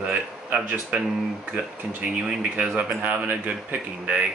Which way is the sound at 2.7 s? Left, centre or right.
Right.